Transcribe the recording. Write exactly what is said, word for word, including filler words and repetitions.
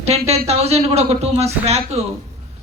Ten ten thousand కూడా ఒక two months back.